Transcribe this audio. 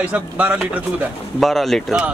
सब 12 लीटर दूध है। 12 लीटर। हाँ।